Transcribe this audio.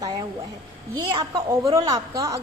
बताया हुआ है। ये आपका ओवरऑल आपका।